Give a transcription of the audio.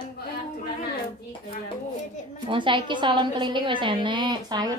Wong saiki salon keliling wis enek, sayur.